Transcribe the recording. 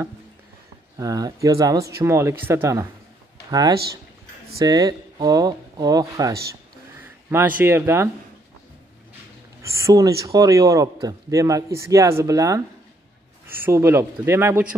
Yozamiz chumoli kislotani. HCOOH. Mana shu yerdan suvni chiqarib yuboribdi. Demak, is gazi bilan suv bo'lyapti. Demak, bu.